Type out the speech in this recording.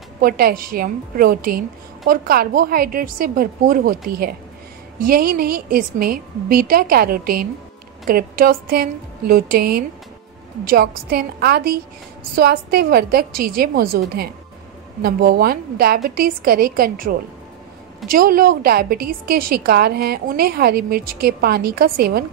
Potassium, protein और carbohydrate से भरपूर होती है। यही नहीं, इसमें बीटा कैरोटीन, क्रिप्टोस्थिन, लुटेन, जॉक्सथिन आदि स्वास्थ्यवर्धक चीज़ें मौजूद हैं। नंबर 1, डायबिटीज़ करे कंट्रोल। जो लोग डायबिटीज़ के शिकार हैं उन्हें हरी मिर्च के पानी का सेवन